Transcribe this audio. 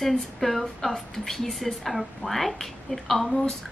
Since both of the pieces are black, it almost